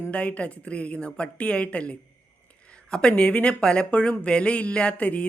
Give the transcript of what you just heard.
എന്തായിട്ടാണ് ചിത്രീകരിക്കുന്നത്? പട്ടിയായിട്ടല്ലേ. അപ്പം നെവിനെ പലപ്പോഴും വിലയില്ലാത്ത